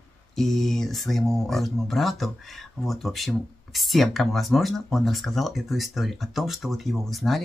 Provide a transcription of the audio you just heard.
И своему двоюродному брату, вот, в общем, всем, кому возможно, он рассказал эту историю о том, что вот его узнали.